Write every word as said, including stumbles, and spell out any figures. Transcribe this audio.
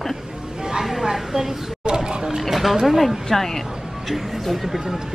Those are like giant. So we can pretend it's